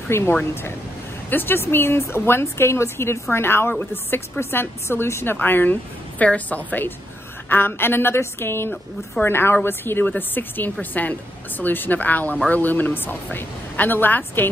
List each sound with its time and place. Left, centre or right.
0.3 s a woman's voice: left